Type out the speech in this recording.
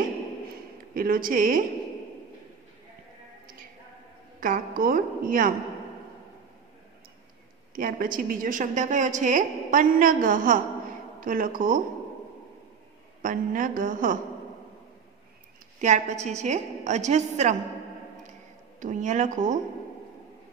પેલો છે કાકોયમ. ત્યાર પછી બીજો શબ્દ કયો છે? પન્નગહ. તો લખો પન્નગહ. ત્યાર પછી છે અજસ્રમ. તો અહીંયા લખો.